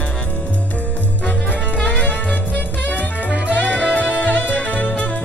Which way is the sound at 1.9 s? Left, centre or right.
Left.